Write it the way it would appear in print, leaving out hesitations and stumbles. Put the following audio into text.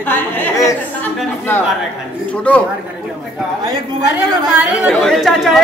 छोटो। चाचा।